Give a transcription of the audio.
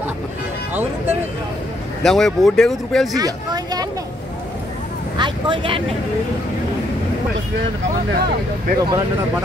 අවුරුද්දනේ. දැන් ඔය බෝඩ් එකකුත් රුපියල් 100ක්. කොහෙද යන්නේ? ආයි කොහෙද යන්නේ? මේක බලන්න නම් මට.